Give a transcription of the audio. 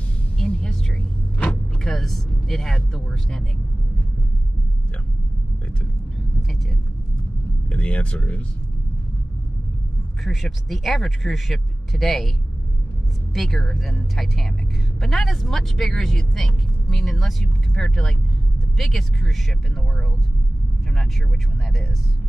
in history because it had the worst ending. Yeah, it did. It did. And the answer is? Cruise ships, the average cruise ship today is bigger than Titanic, but not as much bigger as you'd think. I mean, unless you compare it to like the biggest cruise ship in the world, which I'm not sure which one that is.